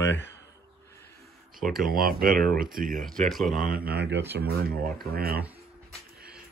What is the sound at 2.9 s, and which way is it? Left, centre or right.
Speech, centre.